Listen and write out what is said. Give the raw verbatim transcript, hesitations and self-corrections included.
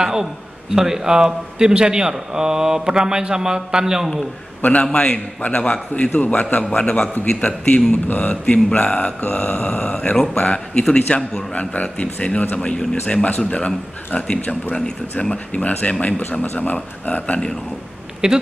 Om, sorry, uh, tim senior uh, pernah main sama Tan Liong Ho? Pernah main pada waktu itu, pada, pada waktu kita tim ke tim ke Eropa itu dicampur antara tim senior sama junior. Saya masuk dalam uh, tim campuran itu, saya, di mana saya main bersama-sama uh, Tan Liong Ho. Itu.